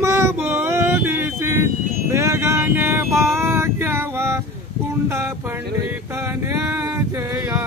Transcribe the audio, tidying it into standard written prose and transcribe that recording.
ಬೋಧಿಸಿ ಬೇಗನೆ ಭಾಗ್ಯವ ಉಂಡ ಪಂಡಿತನೇ ಜಯ.